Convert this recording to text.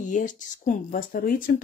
Ești scump, vă stăruiți.